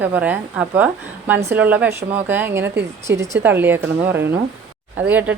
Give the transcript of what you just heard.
പറയാൻ. അപ്പോൾ മനസ്സിലുള്ള വിഷമമൊക്കെ ഇങ്ങനെ ചിരിച്ച് തള്ളിയേക്കണമെന്ന് പറയുന്നു. അത് കേട്ടിട്ട്.